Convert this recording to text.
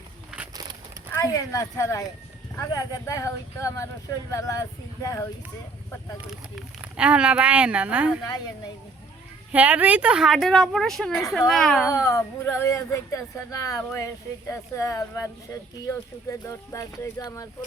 আইয়ে না ছাড়াই, আগে আগে দেখা হইতো, আমার শরীর ভালো আছি, দেখা হইছে, কথা কইছি। এখন আর আয় না না? এখন আইয়ে নাই। হ্যাঁ রে, তো হার্টের অপারেশন হয়েছে না? ও, বুড়া হইয়া যাইতেছে না, বয়স হইতেছে, আর মানুষের কি অসুখে ধরতাছে যে আমার।